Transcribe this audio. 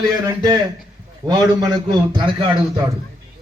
అని అంటే వాడు మనకు తనఖా అడుగుతాడు.